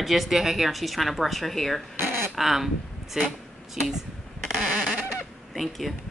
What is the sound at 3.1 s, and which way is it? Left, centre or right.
Speech, centre.